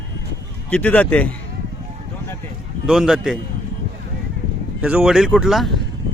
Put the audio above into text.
किती जाते? दोन जाते. ह्याचं वडील कुठला?